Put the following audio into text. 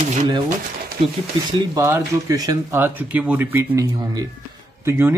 भूल है वो, क्योंकि पिछली बार जो क्वेश्चन आ चुके वो रिपीट नहीं होंगे। तो यूनिट।